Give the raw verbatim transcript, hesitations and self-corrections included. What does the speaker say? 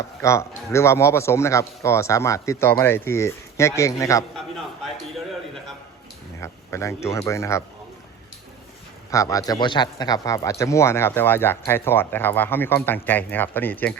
ก็หรือว่าหมอผสมนะครับ ก็สามารถติดต่อมาได้ที่เฮียเก่งนะครับ ครับพี่น้องปลายปีเร็วๆนี้นะครับ นี่ครับไปนั่งจูงให้เบิ้งนะครับ ภาพอาจจะบ่ชัดนะครับ ภาพอาจจะมั่วนะครับ แต่ว่าอยากถ่ายทอดนะครับ ว่าเขามีความตั้งใจนะครับ ตอนนี้เที่ยง